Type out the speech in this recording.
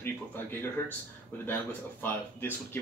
3.5 gigahertz with a bandwidth of 5. This would give